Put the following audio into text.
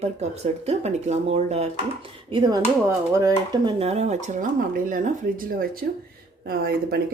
Cups எடுத்து பண்ணிக்கலாம். மோல்டாக்கி இது வந்து ஒரு 8 மணி நேரம் வச்சிடலாம். அப்படி இல்லைன்னா ஃப்ரிட்ஜில் வச்சு இது பண்ணிக்கலாம்.